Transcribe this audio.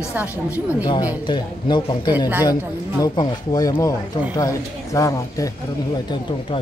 Sa hrim hrim a nih hmel. Te naupang te nen hian naupang a hruai a maw tawngtai tlangah te ramhnuai te an tawngtai.